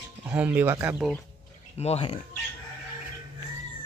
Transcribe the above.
Romeu acabou morrendo.